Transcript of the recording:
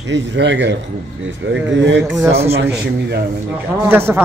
هیچ رگ خوب نیست. برای اینکه یک سال من شنیدم. این دست.